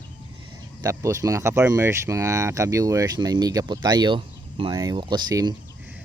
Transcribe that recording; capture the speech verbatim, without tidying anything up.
Tapos mga ka-farmers, mga ka-viewers, may Mega po tayo, may Wokosim.